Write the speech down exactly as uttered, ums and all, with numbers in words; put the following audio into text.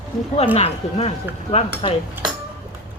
มันควรน้ำขึ้นมากสิว่างไข่